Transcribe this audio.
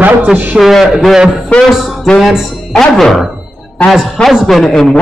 About to share their first dance ever as husband and